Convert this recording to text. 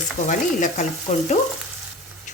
వేసుకోవాలి ఇలా కలుపుకుంటూ.